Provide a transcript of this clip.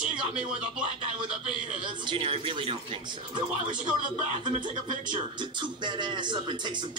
Cheating on me with a black guy with a penis. Junior, I really don't think so. Then why would she go to the bathroom and take a picture? To toot that ass up and take some